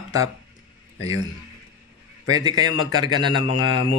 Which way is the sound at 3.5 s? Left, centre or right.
Left.